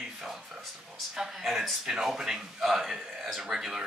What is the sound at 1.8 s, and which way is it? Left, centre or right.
Speech, centre.